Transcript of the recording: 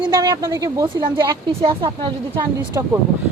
কিন্তু আমি আপনাদেরকে বলছিলাম যে এক পিসে আছে, আপনারা যদি চান রিস্টক করবো।